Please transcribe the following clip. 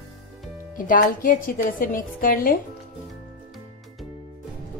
डाल के अच्छी तरह से मिक्स कर लें।